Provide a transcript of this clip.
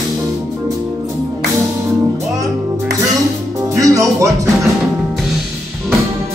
1, 2, you know what to do.